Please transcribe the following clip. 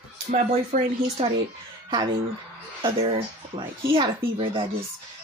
My boyfriend, he started having other, like, he had a fever that just